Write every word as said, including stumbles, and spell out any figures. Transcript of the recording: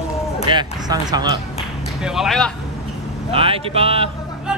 OK，上场了。 OK，我来了。来，keeper。